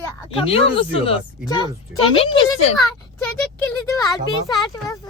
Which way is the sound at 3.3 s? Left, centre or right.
Centre.